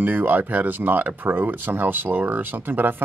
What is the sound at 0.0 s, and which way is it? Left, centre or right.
Speech, right.